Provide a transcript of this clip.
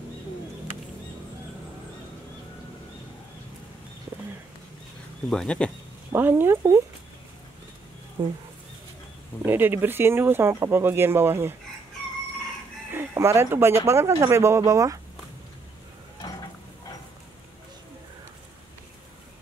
Ini banyak ya? Banyak nih. Ini udah dibersihin juga sama papa bagian bawahnya. Kemarin tuh banyak banget kan sampai bawah-bawah.